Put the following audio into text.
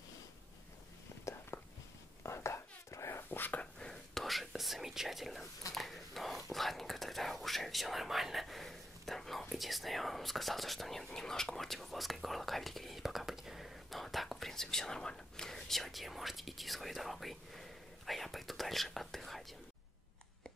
Так. Ага, второе ушко тоже замечательно. Ну, ладненько, тогда уже все нормально. Там, ну, единственное, я вам сказал, то, что мне немножко можете пополоскать горло, капельки и покапать. Но так, в принципе, все нормально. Все, теперь можете идти своей дорогой. А я пойду дальше отдыхать.